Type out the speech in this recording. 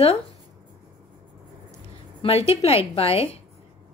Multiplied by.